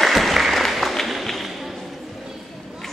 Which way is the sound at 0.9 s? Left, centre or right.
Centre.